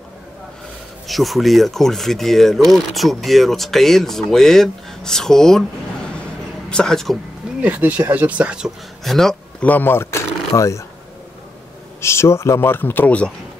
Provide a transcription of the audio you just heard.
شوفوا لي col V ديالو، الثوب ديالو ثقيل زوين سخون، بصحتكم اللي خدا شي حاجة بصحته. هنا la marque هاهي، شفتوا la marque مطروزه.